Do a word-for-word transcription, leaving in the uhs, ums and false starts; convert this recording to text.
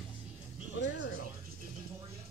What Ariel?